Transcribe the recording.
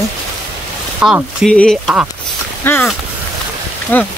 A, C, A, A. Ah.